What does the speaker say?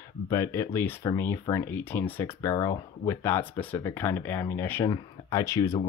But at least for me, for an 18.6 barrel with that specific kind of ammunition, I choose a